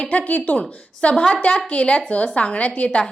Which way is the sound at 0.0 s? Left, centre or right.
Left.